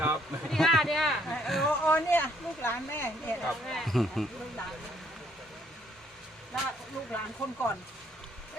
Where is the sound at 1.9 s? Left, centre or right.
Left.